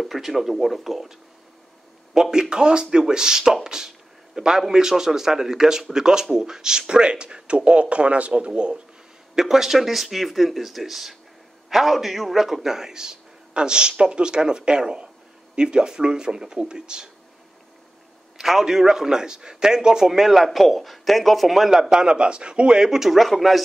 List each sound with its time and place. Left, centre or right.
0.0 s speech: centre
2.1 s a man's voice: centre
9.3 s a man's voice: centre
18.4 s a man's voice: centre